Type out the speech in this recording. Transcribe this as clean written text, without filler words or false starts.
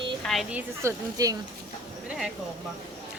ขายดีสุดๆจริง ไม่ได้ขายของบ่